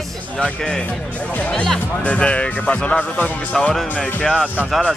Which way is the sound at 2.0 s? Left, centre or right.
Left.